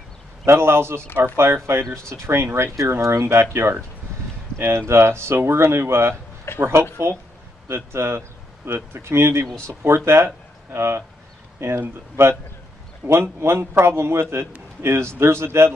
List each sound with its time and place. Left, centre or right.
0.5 s speech: right
4.6 s speech: right